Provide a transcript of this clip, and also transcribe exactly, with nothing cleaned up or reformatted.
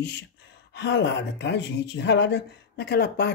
Ralada, tá, gente? Ralada naquela parte.